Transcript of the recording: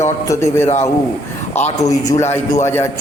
অর্থ দেবে রাহু। 8ই জুলাই 2000।